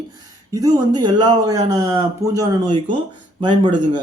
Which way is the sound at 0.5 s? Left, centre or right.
Centre.